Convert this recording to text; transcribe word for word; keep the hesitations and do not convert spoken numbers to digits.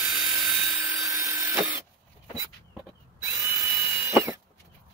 (no speech)